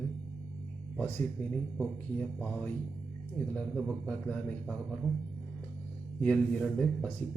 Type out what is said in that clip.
பசிப்பிணி போக்கிய பாவை. இதிலிருந்து book back தான் இன்றைக்கி பார்க்க போகிறோம். இயல் 2 பசி.